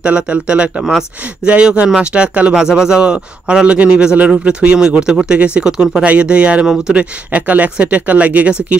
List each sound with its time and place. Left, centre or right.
0.0 s speech: right